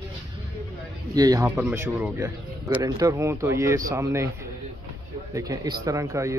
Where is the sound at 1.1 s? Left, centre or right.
Centre.